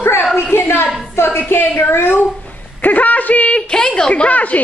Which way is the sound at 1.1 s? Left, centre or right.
Left.